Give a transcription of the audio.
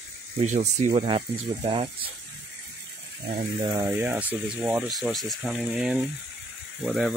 We shall see what happens with that. And yeah, so this water source is coming in. Whatever.